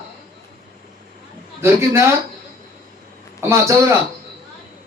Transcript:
దొరికిందా అమ్మా? చదువురా.